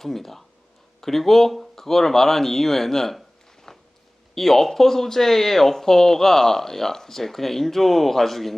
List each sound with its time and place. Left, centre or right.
0.0 s speech: centre
3.7 s a sound: centre
4.4 s speech: centre